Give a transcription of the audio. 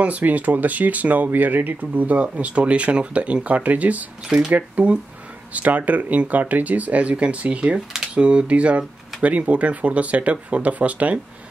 Once we install the sheets, now we are ready to do the installation of the ink cartridges. So you get two starter ink cartridges, as you can see here. So these are very important for the setup for the first time.